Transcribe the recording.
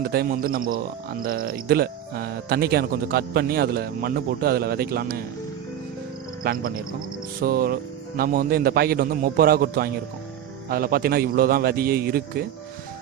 இந்த டைம் வந்து நம்ம அந்த இதில் தண்ணி கேன் கொஞ்சம் கட் பண்ணி அதில் மண் போட்டு அதில் விதைக்கலான்னு பிளான் பண்ணியிருக்கோம். ஸோ நம்ம வந்து இந்த பாக்கெட் வந்து 30 ரூபா கொடுத்து வாங்கியிருக்கோம். அதில் பார்த்தீங்கன்னா இவ்வளோ தான் விதையே இருக்குது.